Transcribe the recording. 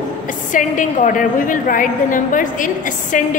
ascending order. We will write the numbers in ascending.